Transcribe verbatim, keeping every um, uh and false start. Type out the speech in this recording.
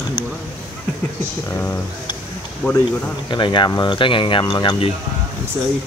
Hình của nó. À, Body của nó. Cái này ngàm, cái này ngàm ngàm gì? em xê.